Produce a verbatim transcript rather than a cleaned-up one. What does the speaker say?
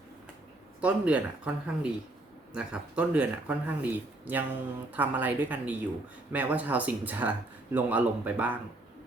ต้นเดือนอ่ะค่อนข้างดี นะครับ ต้นเดือนอ่ะค่อนข้างดี ยังทำอะไรด้วยกันดีอยู่ แม้ว่าชาวสิงห์จะลงอารมณ์ไปบ้าง